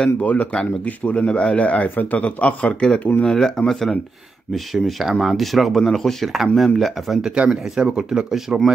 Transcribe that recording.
بقول لك يعني ما تجيش تقول أنا بقى لا، فانت تتأخر كده تقول أنا لا مثلا مش ما عنديش رغبة ان أنا أخش الحمام، لا، فانت تعمل حسابك. قلت لك اشرب مية.